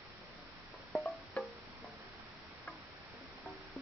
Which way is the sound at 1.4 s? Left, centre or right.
Left.